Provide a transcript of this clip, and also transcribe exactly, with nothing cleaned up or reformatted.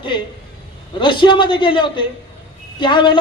रशियामध्ये गेले होते त्यावेळेला.